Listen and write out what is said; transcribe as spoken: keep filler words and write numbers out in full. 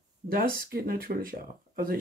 Das geht natürlich auch. Also